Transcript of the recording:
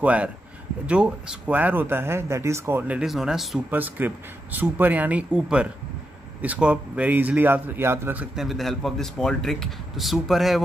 जो स्क्वायर होता है that is known as superscript. Super यानी ऊपर, इसको आप वेरी इजीली याद रख सकते हैं with the help of this small trick. तो सुपर है।